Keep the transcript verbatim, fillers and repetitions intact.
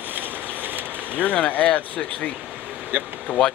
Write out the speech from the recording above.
You're gonna add six feet. Yep. To what